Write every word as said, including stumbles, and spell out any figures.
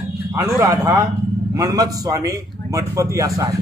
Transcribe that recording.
अनुराधा मन्मथ स्वामी मठपती असं आहे.